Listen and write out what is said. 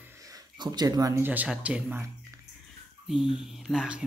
ครบ7 วันนี้จะชัดเจนมาก นี่ราก